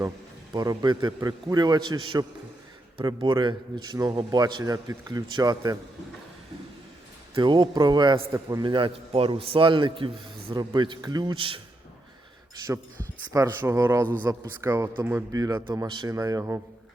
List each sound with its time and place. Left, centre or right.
0.5 s speech: centre
3.0 s a man's voice: centre
7.3 s a man's voice: centre
13.3 s speech: centre